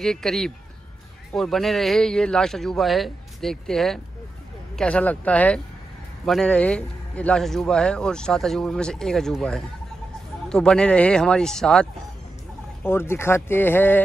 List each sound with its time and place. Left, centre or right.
0.0 s a man's voice: centre